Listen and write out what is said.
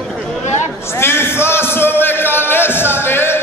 Στη Θάσο με καλέσανε.